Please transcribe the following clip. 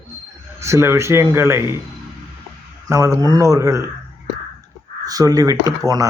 சில விஷயங்களை நமது முன்னோர்கள் சொல்லிவிட்டு போனார்.